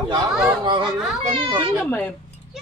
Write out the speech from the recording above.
Vỏ ngon hơn nó cứng. Trứng nó mềm.